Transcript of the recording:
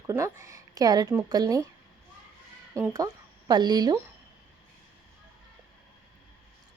Carrot ముక్కల్ని, ఇంకా పల్లీలు.